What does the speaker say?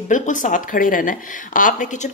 बिल्कुल साथ खड़े रहना है। आपने किचन।